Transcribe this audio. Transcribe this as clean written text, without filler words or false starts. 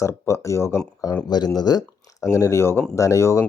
സർപ്പയോഗം വരുന്നത്. അങ്ങനെ ഒരു യോഗം, ധനയോഗം.